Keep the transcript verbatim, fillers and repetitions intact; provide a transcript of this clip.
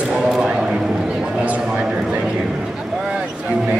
Qualifying people, one last reminder, thank you. All right. You may.